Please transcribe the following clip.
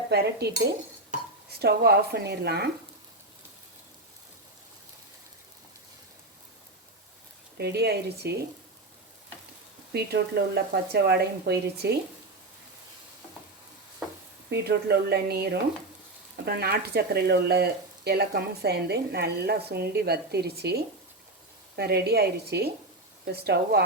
பெரட்டிட்டு stove off பண்ணிடலாம். Ready ஆயிடுச்சு. பீட்ரூட்டில் உள்ள பச்சை வாடையும் போயிருச்சு. பீட்ரூட்டில் உள்ள நீரும் அப்புறம் நாட்டு சர்க்கரையில் உள்ள இலக்கமும் சேர்ந்து நல்லா சுண்டி வத்திருச்சு. இப்போ ரெடி ஆயிடுச்சு. இப்போ ஸ்டவ்.